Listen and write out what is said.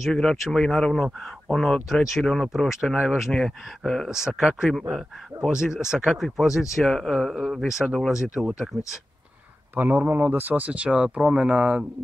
Igračima i naravno ono treće ili ono prvo što je najvažnije, sa kakvih pozicija vi sada ulazite u utakmice? Pa normalno da se osjeća promena.